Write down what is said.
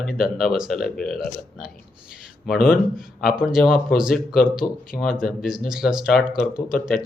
आणि धंदा बसायला वेळ लागत नाही. म्हणून आपण जेव्हा प्रोजेक्ट करतो किंवा बिझनेसला स्टार्ट करतो, तर त्याच्या.